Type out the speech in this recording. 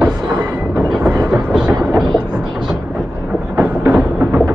Stop is Fengshan Bei Station.